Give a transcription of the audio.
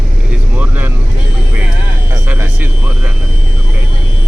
It is more than we paid. Service is more than.